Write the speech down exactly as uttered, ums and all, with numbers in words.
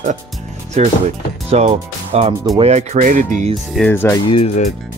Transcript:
Seriously. So um, the way I created these is I use a